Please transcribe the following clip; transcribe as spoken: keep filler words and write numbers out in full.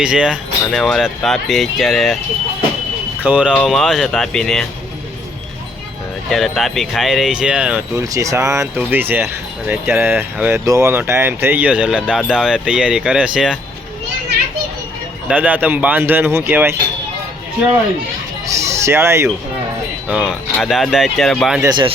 છે અને અમારે તાપી અત્યારે ખવડાવવામાં આવે છે તાપીને. અત્યારે તાપી ખાઈ રહી છે અને તુલસી શાંત ઊભી છે. અને અત્યારે હવે દોવાનો ટાઈમ થઈ ગયો છે, એટલે દાદા હવે તૈયારી કરે છે. દાદા, તમે બાંધો એને શું કહેવાય? શેળાયું. હા, આ દાદા અત્યારે બાંધે છે.